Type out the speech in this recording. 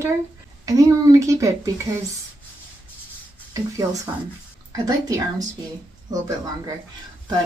I think I'm gonna keep it because it feels fun. I'd like the arms to be a little bit longer, but